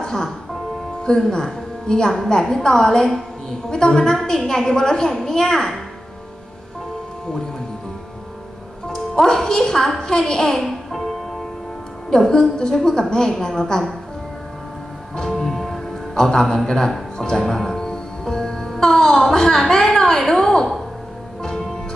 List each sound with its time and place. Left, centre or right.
0.0 s music: centre
1.3 s a woman's voice: centre
8.8 s a woman's voice: centre
12.1 s a woman's voice: centre
15.2 s music: centre
16.2 s a woman's voice: centre
17.2 s music: centre